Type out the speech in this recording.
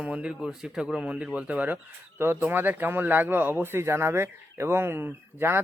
মন্দির, শিব ঠাকুরের মন্দির বলতে পারো। তো তোমাদের কেমন লাগলো অবশ্যই জানাবে এবং জানা।